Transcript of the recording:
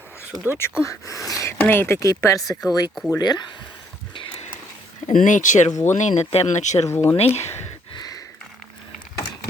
В судочку. В неї такий персиковий колір. Не червоний, не темно-червоний.